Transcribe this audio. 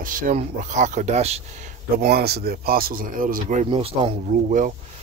Hashem, Rakakadash, double honors to the apostles and elders of Great Millstone who rule well.